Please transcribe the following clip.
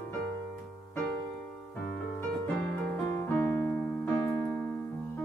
(no speech)